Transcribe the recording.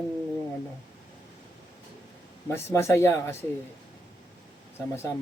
Yung ano, mas masaya kasi sama-sama.